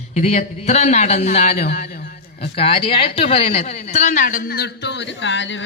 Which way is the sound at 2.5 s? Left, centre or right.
Left.